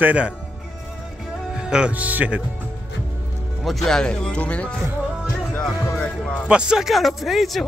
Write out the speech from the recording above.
Say that. Oh, shit. How much we have left? 2 minutes? But I got a page.